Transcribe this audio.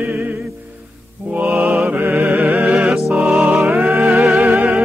What SOA.